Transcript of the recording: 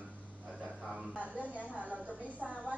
จัดทำ เรื่องนี้ค่ะเราจะไม่ทราบว่า